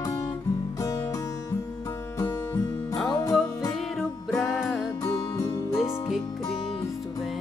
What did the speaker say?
Ao ouvir o brado, eis que Cristo vem.